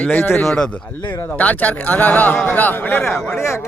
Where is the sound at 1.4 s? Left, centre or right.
Left.